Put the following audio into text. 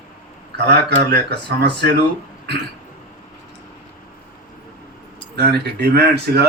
కళాకారుల యొక్క సమస్యలు, దానికి డిమాండ్స్గా.